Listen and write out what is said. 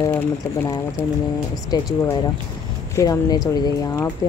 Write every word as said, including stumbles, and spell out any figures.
मतलब बनाया हुआ था उन्होंने स्टैचू वगैरह। फिर हमने थोड़ी देर यहाँ पे।